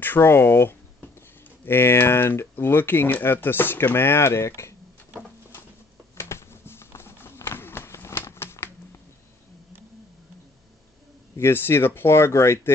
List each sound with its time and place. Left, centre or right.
0.0 s speech: left
6.1 s a sound: left
11.3 s speech: left